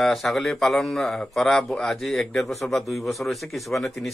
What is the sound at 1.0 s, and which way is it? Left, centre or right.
Speech, centre.